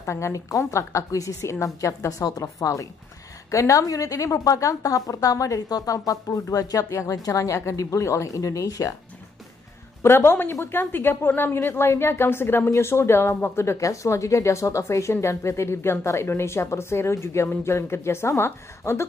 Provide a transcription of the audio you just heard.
Menandatangani kontrak akuisisi 6 jet Dassault Rafale. Keenam unit ini merupakan tahap pertama dari total 42 jet yang rencananya akan dibeli oleh Indonesia. Prabowo menyebutkan 36 unit lainnya akan segera menyusul dalam waktu dekat. Selanjutnya Dassault Aviation dan PT Dirgantara Indonesia Persero juga menjalin kerjasama untuk